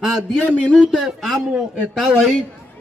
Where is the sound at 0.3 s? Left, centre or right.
Centre.